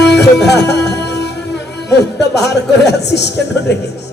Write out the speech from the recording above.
খোদা, মুখটা বার করে আছিস কেন রে?